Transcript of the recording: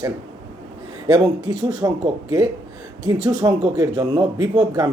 এবং কিছু সংখ্যকের জন্য বিপদগামী।